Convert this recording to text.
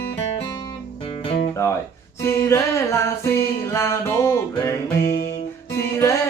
Rồi si rê la si la đô rê mi, si rê.